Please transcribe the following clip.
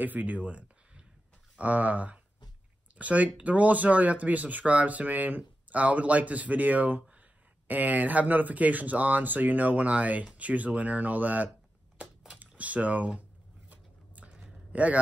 If you do win. So the rules are you have to be subscribed to me. I would like this video and have notifications on so you know when I choose the winner and all that. So, yeah, guys.